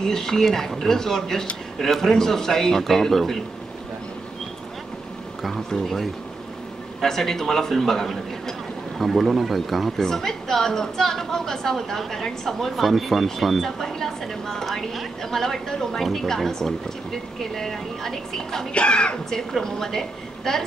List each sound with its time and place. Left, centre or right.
0.0 s a man's voice: centre
5.4 s a man's voice: centre
18.7 s speech: left
19.3 s a man's voice: centre